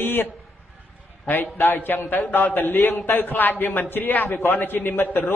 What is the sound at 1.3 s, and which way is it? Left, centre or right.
A man's voice, left.